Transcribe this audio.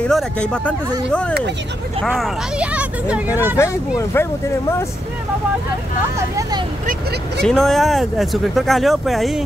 Seguidores, aquí hay bastantes seguidores. Ah, pero en Facebook tienen más. Sí, vamos a hacer, no, también en tric, tric, tric. Sí, no, ya el suscriptor que salió, pues ahí.